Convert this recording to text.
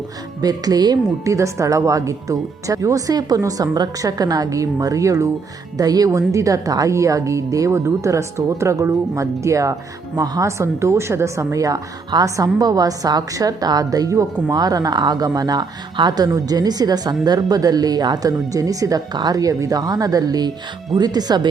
Bethlehem ಹುಟ್ಟಿದ ಸ್ಥಳವಾಗಿತ್ತು. ಯೋಸೇಫನು ಸಂರಕ್ಷಕನಾಗಿ, ಮರಿಯಳು ದಯೆ ಹೊಂದಿದ ತಾಯಿಯಾಗಿ, ದೇವದೂತರ ಸ್ತೋತ್ರಗಳು ಮಧ್ಯ ಮಹಾ ಸಂತೋಷದ ಸಮಯ. ಆ ಸಂಭವ ಸಾಕ್ಷಾತ್ ಆ ದೈವ ಕುಮಾರನ ಆಗಮನ. ಆತನು ಜನಿಸಿದ ಸಂದರ್ಭದಲ್ಲಿ, ಆತನು ಜನಿಸಿದ ಕಾರ್ಯವಿಧಾನದಲ್ಲಿ ಗುರುತಿಸಬೇಕು.